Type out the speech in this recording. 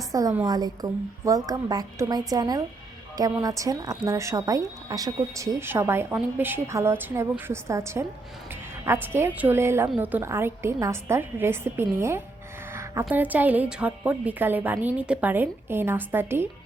আসসালামু আলাইকুম, welcome back to my channel. কেমন আছেন আপনারা সবাই? আশা করছি সবাই অনেক বেশি ভালো আছেন এবং সুস্থ আছেন। আজকে চলে এলাম নতুন আরেকটি নাস্তার রেসিপি নিয়ে। আপনারা চাইলেই ঝটপট বিকালে বানিয়ে নিতে পারেন এই নাস্তাটি।